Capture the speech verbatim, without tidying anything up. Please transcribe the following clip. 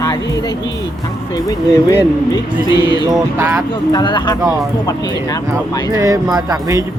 ขายที่ได้ที่ทั้งเซเว่น เซเว่น บิ๊กซี โลตัส โลตัสและห้างทั่วประเทศนะ ครับ ทั่วไป ที่มาจากประเทศญี่